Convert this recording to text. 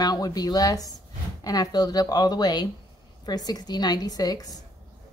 Amount would be less, and I filled it up all the way for $60.96.